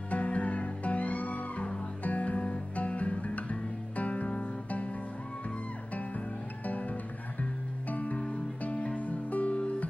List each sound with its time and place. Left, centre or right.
0.1 s music: left
6.6 s music: left
7.9 s music: left